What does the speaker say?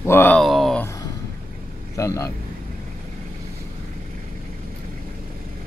Well, don't know.